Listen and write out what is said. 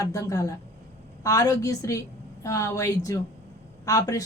అర్థం కాల. ఆరోగ్యశ్రీ వైద్యం, ఆపరేషన్.